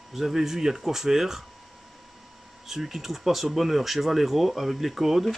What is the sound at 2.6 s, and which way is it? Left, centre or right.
Speech, centre.